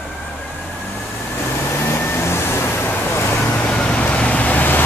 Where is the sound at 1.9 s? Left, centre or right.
Left.